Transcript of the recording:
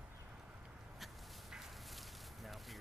Now for your